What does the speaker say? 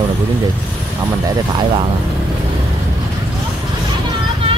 Rồi cô chú anh chị. Mình để tay phải vào nè.